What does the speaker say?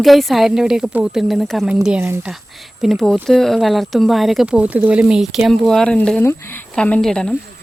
Guys, ആരുടെ ഇവിടെയൊക്കെ പോത്തുണ്ടെന്ന് comment ചെയ്യണം കേട്ടോ. പിന്നെ പോത്ത് വളർത്തുമ്പോൾ ആരൊക്കെ പോത്ത് ഇതുപോലെ മേയ്ക്കാൻ പോകാറുണ്ടെന്നും കമൻറ്റ് ഇടണം.